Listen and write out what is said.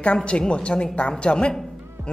Cam chính 108 chấm ấy.